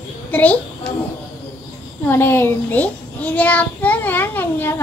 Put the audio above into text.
3 ഇവിടെ എഴുതി. ഇതിനകത്ത് ഞാൻ എന്നെ.